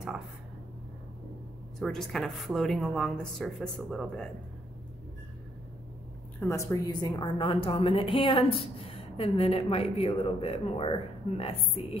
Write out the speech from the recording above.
Off. So we're just kind of floating along the surface a little bit. Unless we're using our non-dominant hand, and then it might be a little bit more messy.